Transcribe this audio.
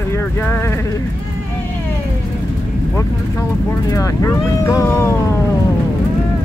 Here, yay! Welcome to California. Here we go!